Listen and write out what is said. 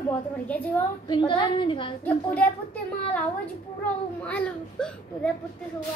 बहुत बढ़िया जो पिंक कलर में दिखा। जो उदयपुर ते माल आओ जी पूरा वो माल उदयपुर ते।